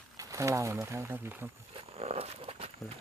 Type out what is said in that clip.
ทางล่างเห็นไหมทางพี่ทางพี่